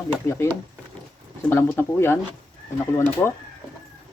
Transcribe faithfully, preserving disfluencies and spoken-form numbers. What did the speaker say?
Biyak-biyakin. Kasi malambot na po yan. So, nakuluan na po.